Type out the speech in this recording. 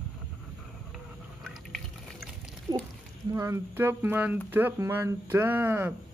Mantap, mantap, mantap.